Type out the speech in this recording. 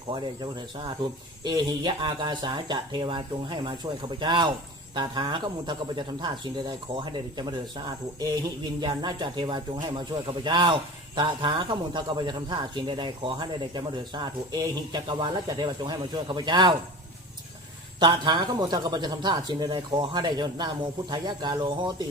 ขอได้เจ้าเถิดสาธุ เอหิยะอากาสาจะเทวาจงให้มาช่วยข้าพเจ้า ตถาคมุทกปจธรรมธาตุสิ่งใดๆขอให้ได้จำเถิดสาธุ เอหิวิญญาณจะเทวาจงให้มาช่วยข้าพเจ้า ตถาคมุทกปจธรรมธาตุสิ่งใดๆขอให้ได้จำเถิดสาธุ เอหิจักรวาลจะเทวาจงให้มาช่วยข้าพเจ้า ตถาคมุทกปจธรรมธาตุสิ่งใดๆขอให้ได้จนนะโมพุทธายกาโลโหติ